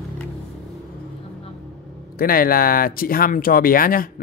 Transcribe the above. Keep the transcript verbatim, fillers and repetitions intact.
Cái này là trị hăm cho bé nhá.